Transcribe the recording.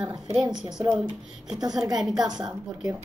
Referencia, solo que está cerca de mi casa, porque